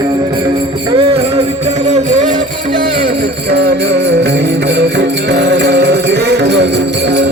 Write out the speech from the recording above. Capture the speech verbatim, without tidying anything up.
जय विठ्ठल, जय पूजा विठ्ठल, जय विठ्ठल, जय विठ्ठल.